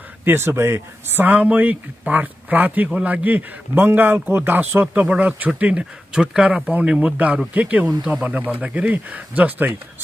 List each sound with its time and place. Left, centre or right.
0.2 s a man's voice: right